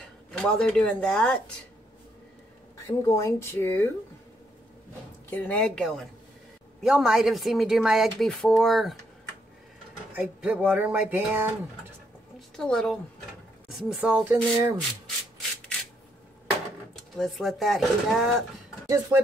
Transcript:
And while they're doing that, I'm going to get an egg going. Y'all might have seen me do my egg before. I put water in my pan, just a little. Some salt in there. Let's let that heat up. Just flip.